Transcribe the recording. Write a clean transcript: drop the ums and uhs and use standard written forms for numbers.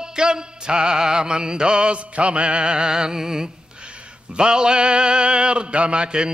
And Tam and does come in. The Laird o' Mackin.